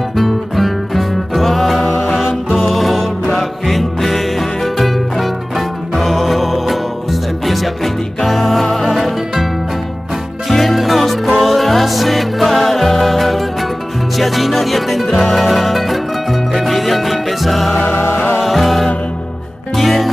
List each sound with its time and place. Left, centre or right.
0.1 s music: centre
10.5 s music: centre
17.8 s music: left
18.4 s music: centre